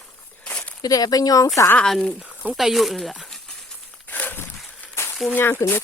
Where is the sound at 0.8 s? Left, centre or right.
Left.